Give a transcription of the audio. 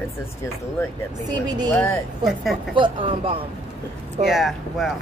Princess just looked at me. CBD foot balm. Yeah, well.